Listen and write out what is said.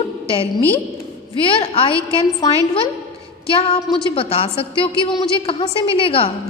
Tell me where I can find one? क्या आप मुझे बता सकते हो कि वो मुझे कहाँ से मिलेगा?